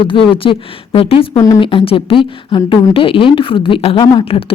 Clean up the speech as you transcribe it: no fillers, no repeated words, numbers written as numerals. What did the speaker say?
పృథ్వీ వచ్చి that is పున్నమి అని చెప్పి అంటూ ఉంటే, ఏంటి పృథ్వీ అలా మాట్లాడుతున్నావు?